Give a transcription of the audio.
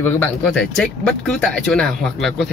Và các bạn có thể check bất cứ tại chỗ nào hoặc là có thể.